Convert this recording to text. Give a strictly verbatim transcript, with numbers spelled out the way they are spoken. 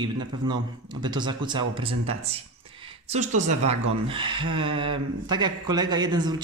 Na pewno by to zakłócało prezentacji. Cóż to za wagon? Tak jak kolega jeden zwrócił